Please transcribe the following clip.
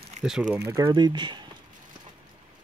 This will go in the garbage.